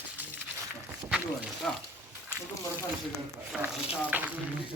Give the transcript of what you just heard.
കേട്ടോ. നമുക്ക് നമ്മുടെ സ്ഥലത്തേക്ക് കിടക്കാം കേട്ടോ.